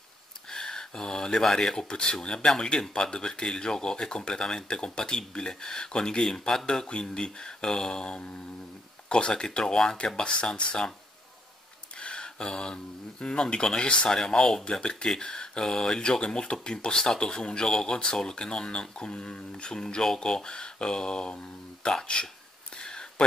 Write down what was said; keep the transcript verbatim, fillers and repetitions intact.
Uh, le varie opzioni. Abbiamo il gamepad perché il gioco è completamente compatibile con i gamepad, quindi ehm, cosa che trovo anche abbastanza, Uh, non dico necessaria ma ovvia, perché uh, il gioco è molto più impostato su un gioco console che non con, su un gioco uh, touch. Poi.